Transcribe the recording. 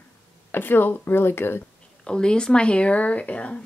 I feel really good. I'll rinse my hair. Yeah.